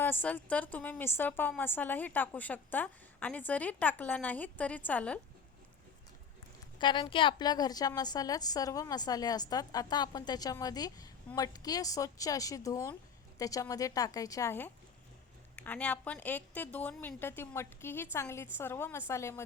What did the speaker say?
असेल तर तुम्ही मिसळपाव मसालाही टाकू शकता आणि जरी टाकला नाही तरी चालेल, कारण की आपल्या घरच्या मसाल्यात सर्व मसाले असतात. आता आपण त्याच्यामध्ये मटकी स्वच्छ अशी धुवून त्याच्यामध्ये टाकायची आहे आणि आपण 1 ते 2 मिनटं ती मटकीही चांगली सर्व मसाल्यामध्ये.